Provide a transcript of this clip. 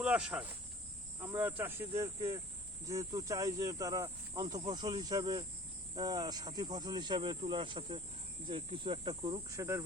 তুলা শাক আমরা চাষিদেরকে যেহেতু চাই যে তারা অন্তঃফসল হিসাবে, সাথী ফসল হিসাবে তুলার সাথে যে কিছু একটা করুক, সেটার।